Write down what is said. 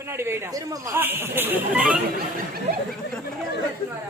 பின்னாடி வைடா. திரும்பமா.